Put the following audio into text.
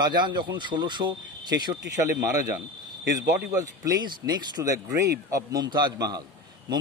Shahjahan যখন 1666 সালে মারা যান, his body was placed next to the grave of Mumtaz Mahal.